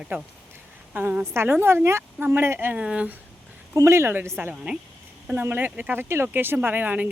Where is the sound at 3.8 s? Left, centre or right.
Right.